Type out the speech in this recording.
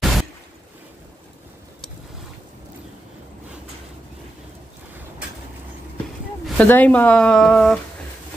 Tadaima.